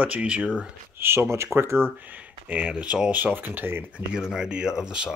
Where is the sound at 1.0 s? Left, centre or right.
Right.